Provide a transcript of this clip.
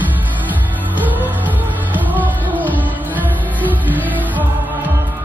นั้นที่ดีพอ